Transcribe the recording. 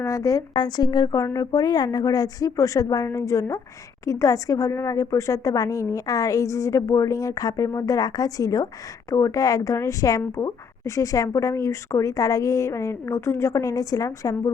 ওনাদের স্নান শৃঙ্গার করানোর পরেই রান্নাঘরে আছি প্রসাদ বানানোর জন্য। কিন্তু আজকে ভাবলাম আগে প্রসাদটা বানিয়ে নিই। আর এই যে যেটা বোরোলিনের খাপের মধ্যে রাখা ছিল, তো ওটা এক ধরনের শ্যাম্পু। তো সেই শ্যাম্পুটা আমি ইউজ করি। তার আগে মানে নতুন যখন এনেছিলাম শ্যাম্পুর।